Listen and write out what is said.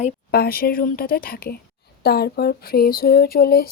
পাশের রুমটাতে থাকে। তারপর ফ্রেশ হয়েও চলে।